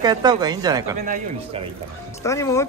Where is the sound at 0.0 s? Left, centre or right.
Centre.